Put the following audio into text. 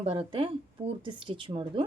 ಬರುತ್ತೆ ಪೂರ್ತಿ ಸ್ಟಿಚ್ ಮಾಡೋದು.